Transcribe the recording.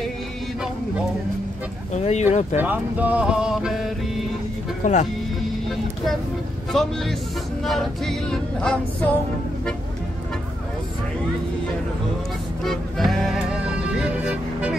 Någon gång. De är djur uppe. Bland damer i Kolla. Butiken som lyssnar till hans sång. Och säger hustrun vänligt.